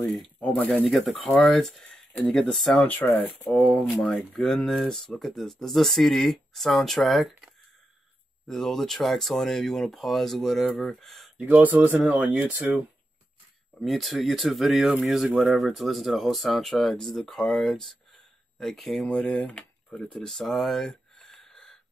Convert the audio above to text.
Oh my god, and you get the cards and you get the soundtrack. Oh my goodness. Look at this. This is the CD soundtrack. There's all the tracks on it if you want to pause or whatever. You can also listen to it on YouTube. YouTube video, music, whatever, to listen to the whole soundtrack. These are the cards that came with it. Put it to the side.